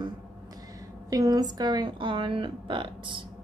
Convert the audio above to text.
Things going on, but